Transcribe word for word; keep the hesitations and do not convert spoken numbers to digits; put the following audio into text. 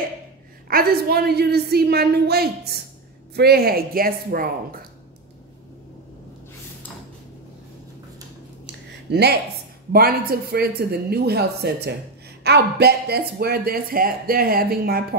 I just wanted you to see my new weight. Fred had guessed wrong. Next, Barney took Fred to the new health center. I'll bet that's where ha- they're having my party.